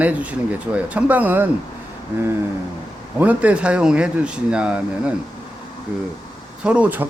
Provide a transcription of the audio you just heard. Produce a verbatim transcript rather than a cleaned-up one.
해주시는 게 좋아요. 천방은 음, 어느 때 사용해 주시냐면은 그 서로 접.